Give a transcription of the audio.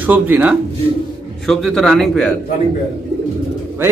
সবজি না? জি। সবজি তো running pair. Running pair. ভাই।